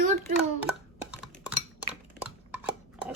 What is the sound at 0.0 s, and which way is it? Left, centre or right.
Hands, right.